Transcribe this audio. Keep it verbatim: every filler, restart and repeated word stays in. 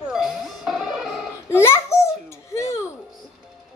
Level two.